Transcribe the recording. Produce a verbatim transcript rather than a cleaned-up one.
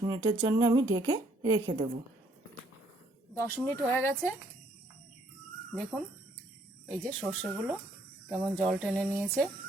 মিনিটের জন্য আমি ঢেকে রেখে দেব। দশ মিনিট হয়ে গেছে। দেখুন, এই যে সর্ষেগুলো কেমন জল টেনে নিয়েছে।